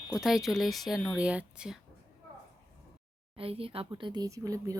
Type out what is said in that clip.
কোথায় চলে এসছে আর নড়ে যাচ্ছে। আর এই যে কাপড়টা দিয়েছি বলে।